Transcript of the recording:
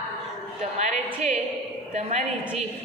તમારે છે તમારી જીભ.